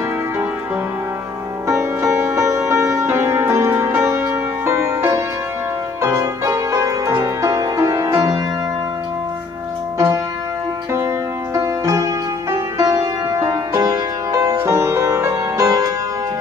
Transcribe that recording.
(no speech)